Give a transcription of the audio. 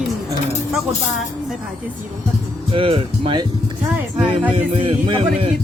เออ ปรากฏว่าใส่ผายเจสีหลวงตาสุ เออไหม ใช่ผาย มือ เจสี มือ เขาก็ได้คิด